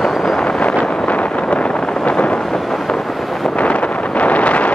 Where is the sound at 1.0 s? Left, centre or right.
Left.